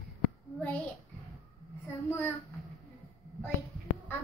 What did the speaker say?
Right somewhere like.